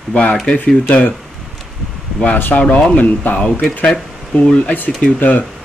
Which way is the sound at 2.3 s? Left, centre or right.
Left.